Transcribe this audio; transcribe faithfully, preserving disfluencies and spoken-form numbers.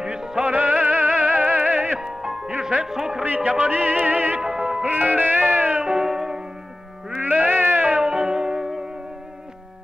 Du soleil, il jette son cri diabolique. Léon, Léon.